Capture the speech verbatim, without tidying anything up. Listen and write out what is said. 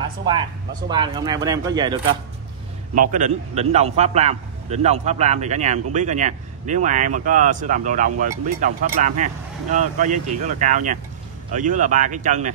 Mã số ba, mã số ba thì hôm nay bên em có về được một cái đỉnh, đỉnh đồng Pháp Lam. Đỉnh đồng Pháp Lam thì cả nhà mình cũng biết rồi nha. Nếu mà ai mà có sưu tầm đồ đồng rồi cũng biết đồng Pháp Lam ha, nó có giá trị rất là cao nha. Ở dưới là ba cái chân nè.